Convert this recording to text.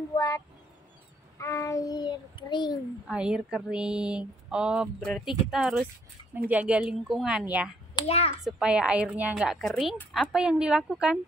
Buat air kering. Air kering. Oh, berarti kita harus menjaga lingkungan ya? Iya. Supaya airnya nggak kering, apa yang dilakukan?